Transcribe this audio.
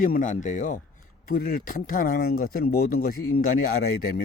안 돼요. 뿌리를 탄탄하는 것을 모든 것이 인간이 알아야 됩니다.